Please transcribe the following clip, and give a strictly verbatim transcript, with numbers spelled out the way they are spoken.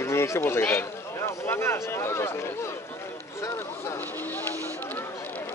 Yigirma ikki bo'lsa ketadi.